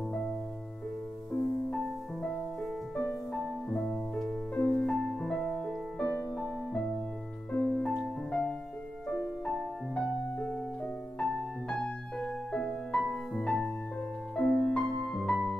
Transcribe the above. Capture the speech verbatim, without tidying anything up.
(no speech)